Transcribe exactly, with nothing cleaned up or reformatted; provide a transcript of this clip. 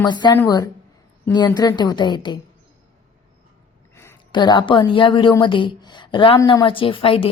समस्यांवर नियंत्रण ठेवता येते. तर आपण या व्हिडिओमध्ये रामनामाचे फायदे.